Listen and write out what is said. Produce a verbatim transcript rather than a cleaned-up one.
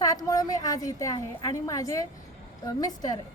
साथमुळे मी आज इथे आहे आणि माझे अ, मिस्टर.